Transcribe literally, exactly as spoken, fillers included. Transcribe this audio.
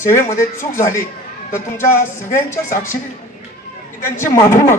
सेवेमध्ये चूक झाली तर तुमच्या सगळ्यांच्या साक्षीने मी त्यांची माफी मागतो.